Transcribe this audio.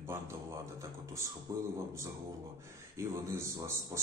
Банда влада так ото схопили вам за горло, і вони з вас.